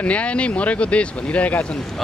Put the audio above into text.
न्याय नै मरेको देश भनिरहेका छन्।